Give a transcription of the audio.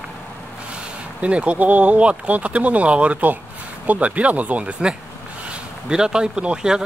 でね、この建物が終わると、今度はビラのゾーンですね。ビラタイプのお部屋が。